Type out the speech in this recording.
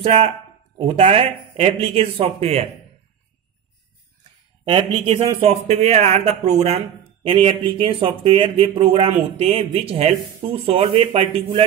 दूसरा होता है application software. Application software are the program, यानी एप्लीकेशन सॉफ्टवेयर वे प्रोग्राम होते हैं which help to solve a particular।